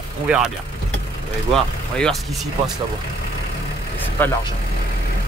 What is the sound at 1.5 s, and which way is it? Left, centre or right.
Speech, centre.